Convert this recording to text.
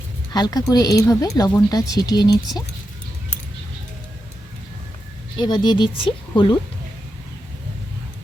হালকা করে এইভাবে লবণটা ছিটিয়ে নিচ্ছি। এবার দিয়ে দিচ্ছি হলুদ।